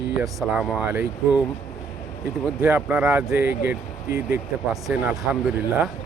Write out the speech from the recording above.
আসসালামু আলাইকুম। ইতিমধ্যে আপনারা যে গেটটি দেখতে পাচ্ছেন, আলহামদুলিল্লাহ।